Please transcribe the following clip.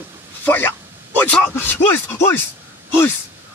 ファイヤー。おいさ、おいっす、おいっす、おいっす。